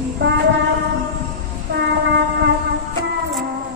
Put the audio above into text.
Falaq.